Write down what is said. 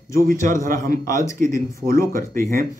जो विचारधारा हम आज के दिन फॉलो करते हैं।